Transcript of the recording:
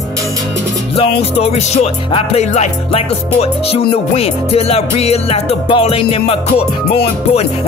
Long story short, I play life like a sport, shooting to win till I realize the ball ain't in my court. More important,